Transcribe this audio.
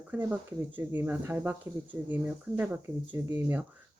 큰해바퀴 빗줄기이며 달바퀴 빗줄기이며 큰달바퀴 빗줄기이며.